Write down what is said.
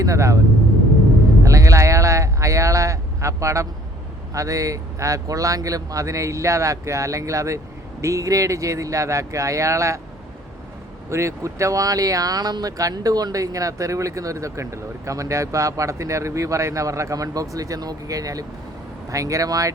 ചെയ്യുന്നതാവരുത്. അല്ലെങ്കിൽ അയാളെ ആ പടം അത് കൊള്ളാമെങ്കിലും അതിനെ ഇല്ലാതാക്കുക, അല്ലെങ്കിൽ അത് ഡീഗ്രേഡ് ചെയ്തില്ലാതാക്കുക, അയാളെ ഒരു കുറ്റവാളിയാണെന്ന് കണ്ടുകൊണ്ട് ഇങ്ങനെ തെറി വിളിക്കുന്ന ഒരു ഇതൊക്കെ ഉണ്ടല്ലോ. ഒരു കമൻറ്റ് ഇപ്പോൾ ആ പടത്തിന്റെ റിവ്യൂ പറയുന്നവരുടെ കമൻറ്റ് ബോക്സിൽ ചെന്ന് നോക്കിക്കഴിഞ്ഞാലും ഭയങ്കരമായിട്ട്.